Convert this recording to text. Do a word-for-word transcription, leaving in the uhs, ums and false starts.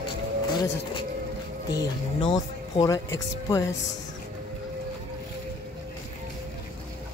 What is it? The North Polar Express.